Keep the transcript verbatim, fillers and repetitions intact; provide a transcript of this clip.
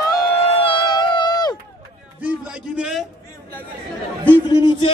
Vive la Guinée, vive l'unité.